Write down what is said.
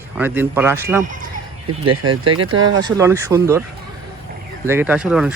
অনেকদিন পর আসলাম, একটু দেখা জায়গাটা আসলে অনেক সুন্দর, জায়গাটা আসলে অনেক।